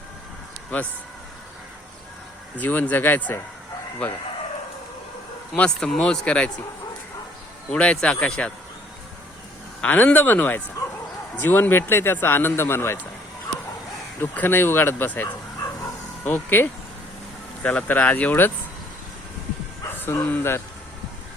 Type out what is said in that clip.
बस जीवन जगायचंय बघा, मस्त मौज करायची, उडायचं आकाशात, आनंद बनवायचा. जीवन भेटलंय त्याचा आनंद बनवायचा, दुःख नाही उगाडत बसायचं. ओके, चला तर आज एवढंच. सुंदर.